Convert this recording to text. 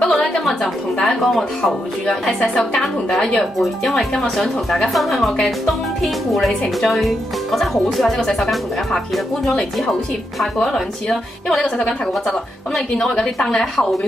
不過咧，今日就唔同大家講我頭住啦，係洗手間同大家約會，因為今日想同大家分享我嘅冬天護理程序。我真係好少喺呢個洗手間同大家拍片啦，搬咗嚟之後好似拍過一兩次啦，因為呢個洗手間太過屈質啦。咁你見到我而家啲燈咧喺後邊。